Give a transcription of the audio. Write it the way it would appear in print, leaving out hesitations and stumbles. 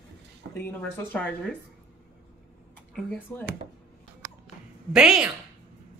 The universal chargers. And guess what? Bam!